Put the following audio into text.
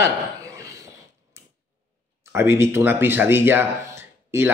¿Habéis visto una pisadilla y la